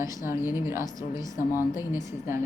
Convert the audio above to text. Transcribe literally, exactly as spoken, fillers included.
Arkadaşlar, yeni bir astroloji zamanında yine sizlerle.